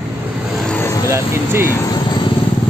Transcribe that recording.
9 inci.